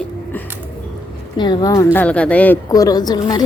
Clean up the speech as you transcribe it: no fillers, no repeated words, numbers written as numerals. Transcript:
నిల్వ ఉండాలి కదా ఎక్కువ రోజులు మరి.